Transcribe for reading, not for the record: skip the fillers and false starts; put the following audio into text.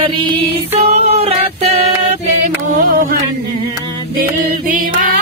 सूरत पे मोहन दिल दीवाना।